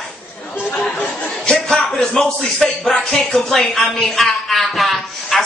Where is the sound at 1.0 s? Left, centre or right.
Left.